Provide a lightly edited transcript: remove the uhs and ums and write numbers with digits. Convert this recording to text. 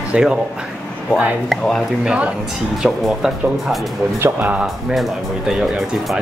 死咯！我嗌啲咩？能持續獲得糟蹋亦滿足啊！咩來回地獄又折返。